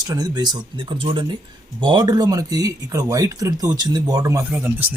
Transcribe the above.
అనేది బేస్ అవుతుంది. ఇక్కడ చూడండి, బార్డర్ లో మనకి ఇక్కడ వైట్ థ్రెడ్ తో వచ్చింది, బార్డర్ మాత్రమే కనిపిస్తుంది.